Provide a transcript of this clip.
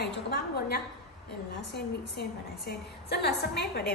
Cho các bác luôn nhá. Đây là lá sen, nhụy sen và đài sen, rất là sắc nét và đẹp.